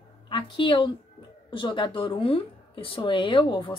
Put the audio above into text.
Aqui é o jogador 1, que sou eu ou